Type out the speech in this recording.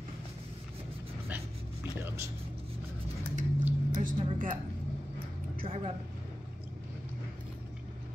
B-dubs. I just never get dry rub.